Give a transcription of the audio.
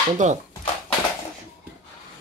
Tonton.